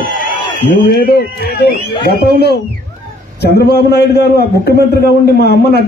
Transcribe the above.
నువ్వేదో గతంలో చంద్రబాబు నాయుడు గారు ముఖ్యమంత్రిగా ఉండి మా అమ్మను.